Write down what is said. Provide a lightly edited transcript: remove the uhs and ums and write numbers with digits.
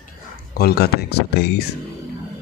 Kolkata 123।